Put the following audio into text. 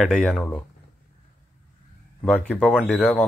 Add ചെയ്യാനുള്ളൂ. ബാക്കിപ്പോൾ വണ്ടിയുടെ.